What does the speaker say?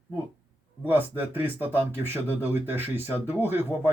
Ну, власне, 300 танків ще додали Т-62, бо.